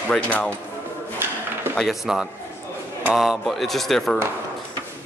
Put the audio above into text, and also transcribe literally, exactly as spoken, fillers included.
Right now, I guess not. Uh, but it's just there for.